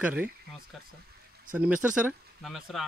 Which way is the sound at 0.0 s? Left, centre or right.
Centre.